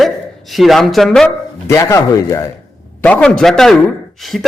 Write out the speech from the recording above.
শ্রীরামচন্দ্র দেখা হয়ে যায়। তখন জটায়ু সীতা।